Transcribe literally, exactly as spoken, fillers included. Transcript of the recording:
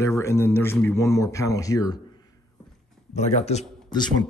And then there's gonna be one more panel here. But I got this, this one.